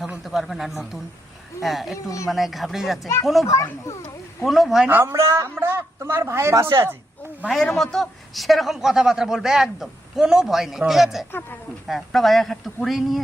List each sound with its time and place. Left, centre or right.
0.3 s a man's voice: centre
2.0 s a child's voice: left
2.3 s a man's voice: centre
3.4 s a child's voice: left
4.4 s a man's voice: centre
5.0 s speech: right
7.5 s a man's voice: centre